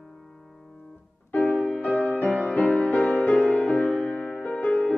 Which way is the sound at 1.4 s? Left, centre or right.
Left.